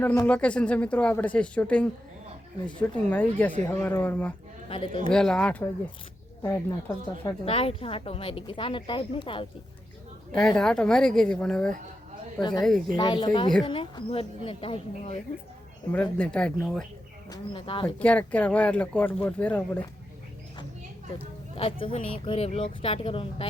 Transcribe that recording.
નું લોકેશન છે મિત્રો, આપણે છે શૂટિંગ અને શૂટિંગમાં આવી ગયા છીએ સવાર સવારમાં. મારે તો વહેલા 8 વાગે ટાઈટના ઠરતા ઠરતા. ટાઈટ આટો મારી ગઈ છે. આને ટાઈટ નથી આવતી. ટાઈટ આટો મારી ગઈ હતી, પણ હવે પછી આવી ગઈ, રેડી થઈ ગયું. ડાયલોગ આવશે ને, મર્દને ટાઈટ ન આવે હું. મરદને ટાઈટ ન હોય. અમને તો આવે. પણ ક્યારેક ક્યારેક હોય એટલે કોટ બોટ પહેરવા પડે. તો આજ તો છે ને ઘરે બ્લોગ સ્ટાર્ટ કરવાનો.